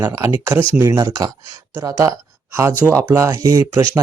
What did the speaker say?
आणि खरंच मिळणार का? तर आता हा जो आपला हे प्रश्न.